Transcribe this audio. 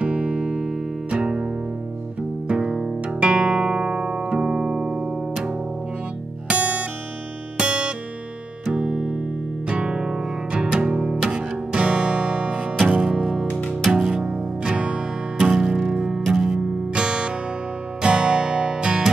(no speech)